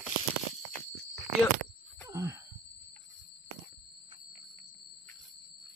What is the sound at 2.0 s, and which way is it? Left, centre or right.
Wail, centre.